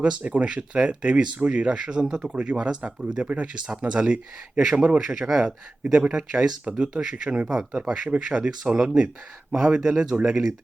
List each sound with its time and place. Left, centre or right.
0.0 s speech: right
5.8 s speech: right